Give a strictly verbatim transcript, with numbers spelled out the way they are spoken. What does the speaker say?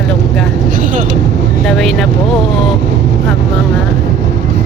Salonga. On the way na po ang mga.